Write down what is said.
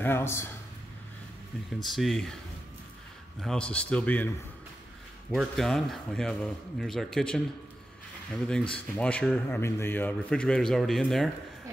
House. You can see the house is still being worked on. We have here's our kitchen. Everything's, the washer, I mean the refrigerator's already in there.